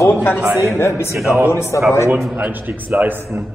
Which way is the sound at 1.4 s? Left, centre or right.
Left.